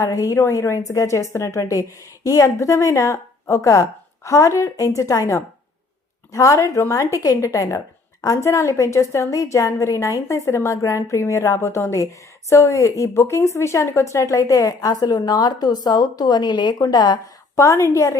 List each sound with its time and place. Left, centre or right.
0.0 s a woman's voice: left
17.6 s a woman's voice: left